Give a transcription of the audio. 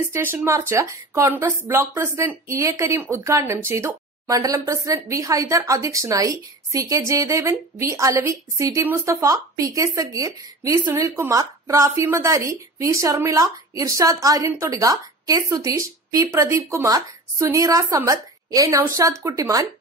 Station march Congress block president EA Kareem ഉദ്ഘാടനം ചെയ്തു. മണ്ഡലം president V Hyder അധ്യക്ഷനായി. CK Jayadevan, V Alavi, CT Mustafa, PK Sageer, V Sunilkumar, Rafi Madari, V Sharmila, Irshad Aryan Thodika, K Sudheesh, P Pradeep Kumar, Suneera Samad, A Noushad Kuttiman.